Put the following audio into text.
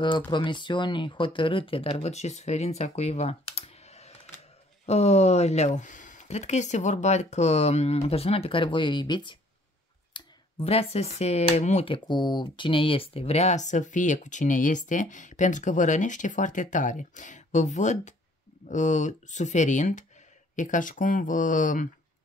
Promisiuni hotărâte, dar văd și suferința cuiva. Oh, leu. Cred că este vorba că persoana pe care voi o iubiți vrea să se mute cu cine este, vrea să fie cu cine este, pentru că vă rănește foarte tare. Vă văd suferind, e ca și cum vă